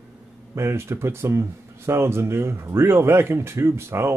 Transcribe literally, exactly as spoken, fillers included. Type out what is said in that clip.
Managed to put some sounds into real vacuum tube sound.